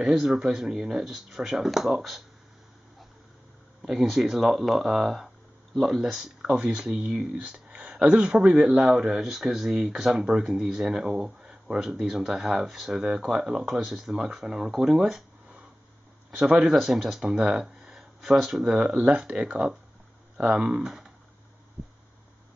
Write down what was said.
Here's the replacement unit, just fresh out of the box. You can see it's a lot less obviously used. This was probably a bit louder just because I haven't broken these in at all, whereas with these ones I have, so they're quite a lot closer to the microphone I'm recording with. So if I do that same test on there, first with the left ear cup,